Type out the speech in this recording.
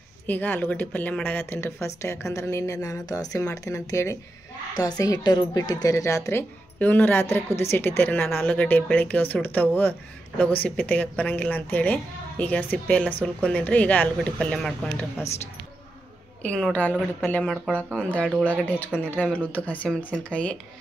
ಈಗ ಆಲೂಗಡ್ಡೆ ಪಲ್ಯ ಮಾಡಾಕತ್ತೀನಿ ರೀ ಫಸ್ಟ್. ಯಾಕಂದ್ರೆ ನಿನ್ನೆ ನಾನು ದೋಸೆ ಮಾಡ್ತೀನಿ ಅಂತೇಳಿ ದೋಸೆ ಹಿಟ್ಟು ರುಬ್ಬಿಟ್ಟಿದ್ದೆ ರೀ ರಾತ್ರಿ. ಇವನು ರಾತ್ರಿ ಕುದಿಸಿಟ್ಟಿದ್ದೆ ರೀ ನಾನು ಆಲೂಗಡ್ಡೆ. ಬೆಳಗ್ಗೆ ಸುಡ್ತಾವು, ಲಘು ಸಿಪ್ಪೆ ತೆಗಿಯಕ್ಕೆ ಬರಂಗಿಲ್ಲ ಅಂಥೇಳಿ ಈಗ ಸಿಪ್ಪೆ ಎಲ್ಲ ಸುಲ್ಕೊಂಡೇನಿ ರೀ. ಈಗ ಆಲೂಗಡ್ಡೆ ಪಲ್ಯ ಮಾಡ್ಕೊಂಡ್ರಿ ಫಸ್ಟ್. ಈಗ ನೋಡ್ರಿ, ಆಲೂಗಡ್ಡೆ ಪಲ್ಯ ಮಾಡ್ಕೊಳಕ್ಕೆ ಒಂದೆರಡು ಉಳ್ಳಾಗಡ್ಡೆ ಹೆಚ್ಕೊಂಡೇನಿ ರೀ. ಆಮೇಲೆ ಉದ್ದಕ್ಕೆ ಹಸಿಮೆಣ್ಸಿನ್ಕಾಯಿ.